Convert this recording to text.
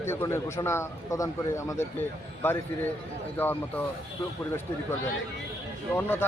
জাতীয়করণের ঘোষণা প্রদান করে আমাদেরকে বাড়ি ফিরে যাওয়ার মতো পরিবেশ তৈরি করবেন। অন্যথা।